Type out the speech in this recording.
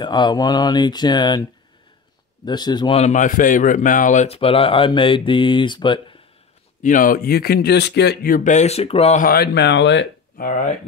One on each end. This is one of my favorite mallets, but I made these. But, you know, you can just get your basic rawhide mallet, all right?